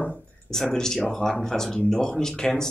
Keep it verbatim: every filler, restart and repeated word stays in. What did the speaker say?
Deshalb würde ich dir auch raten, falls du die noch nicht kennst,